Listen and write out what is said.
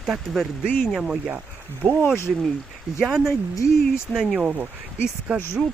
Та твердиня моя, Боже мій, я надіюсь на нього і скажу.